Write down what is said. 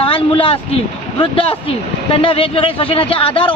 लहान मुलं असतील, वृद्ध असतील, त्यांना वेगवेगळे श्वसनाचे आजार.